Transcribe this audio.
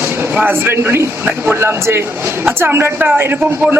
husband উনি, ওনাকে বললাম যে আচ্ছা আমরা একটা এরকম কোনো